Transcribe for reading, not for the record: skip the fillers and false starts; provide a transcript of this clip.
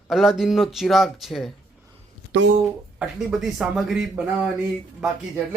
અલાદીનનો ચિરાગ છે. તો આટલી બધી સામગ્રી બનાવવાની બાકી છે એટલે.